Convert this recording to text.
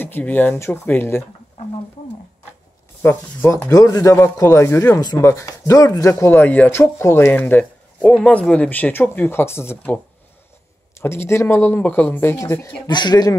Gibi yani, çok belli. Ama bu ne? Bak bak, dördü de bak kolay, görüyor musun? Bak dördü de kolay ya. Çok kolay hem de. Olmaz böyle bir şey. Çok büyük haksızlık bu. Hadi gidelim alalım bakalım. Belki de Fikir var mı? Düşürelim.